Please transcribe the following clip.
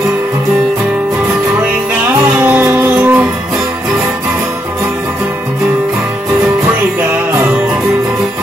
Bring down. Bring down.